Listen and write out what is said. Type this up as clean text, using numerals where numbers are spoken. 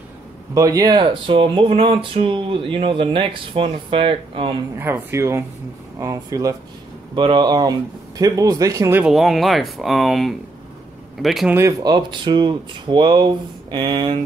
But yeah, so moving on to, you know, the next fun fact. I have a few left, but pit bulls, they can live a long life. They can live up to 12 and